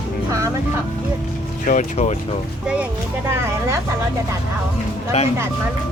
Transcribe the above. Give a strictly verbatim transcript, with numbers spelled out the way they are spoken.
ขามันปรับยืด โชว์โชว์โชว์ จะอย่างนี้ก็ได้ แล้วแต่เราจะดัดเอา เราจะดัดมารุ่น